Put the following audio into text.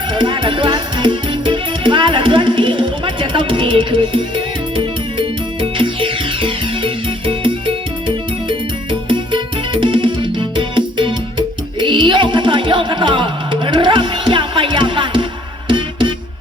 ว่าละตัว ว่าละตัวที่หูมันจะต้องดีขึ้น โยกกันต่อโยกกันต่อรอบนี้ยาวไปยาวไป